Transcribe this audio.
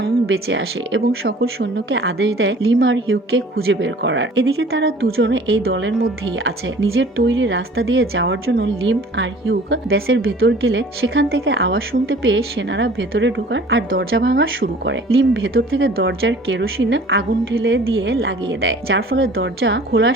বেঁচে আসে এবং সকল সৈন্যকে আদেশ দেয় লিম আর হিউককে খুঁজে বের করার। এদিকে তারা দুজন এই দলের মধ্যেই আছে। নিজের তৈরি রাস্তা দিয়ে যাওয়ার জন্য লিম আর হিউক ব্যাসের ভেতর গেলে সেখান থেকে আওয়াজ শুনতে পেয়ে সেনারা ভেতরে ঢোকার আর দরজা ভাঙা শুরু করে। লিম ভেতর থেকে দরজার কেরোসিন আগুন ঢেলে দিয়ে লাগিয়ে দেয়, যার ফলে দরজা খোলার